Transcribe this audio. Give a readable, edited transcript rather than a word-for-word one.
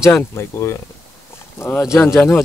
Dyan. May kuya. Ah, dyan ho.